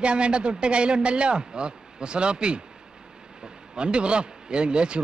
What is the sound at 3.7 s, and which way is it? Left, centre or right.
A man's voice, right.